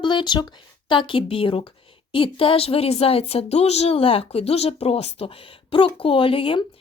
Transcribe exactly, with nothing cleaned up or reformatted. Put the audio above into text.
Табличок, так і бірок. І теж вирізається дуже легко і дуже просто. Проколюємо.